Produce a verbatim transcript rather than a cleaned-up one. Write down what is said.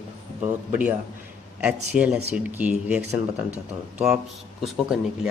बहुत बढ़िया H C L acid की रिएक्शन बताना चाहता हूँ। तो आप उसको करने के लिए।